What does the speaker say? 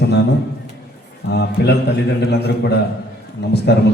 పిల్లల తల్లిదండ్రులందరూ కూడా నమస్కారం.